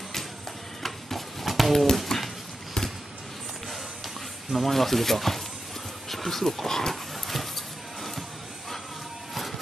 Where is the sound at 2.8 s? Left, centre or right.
Left.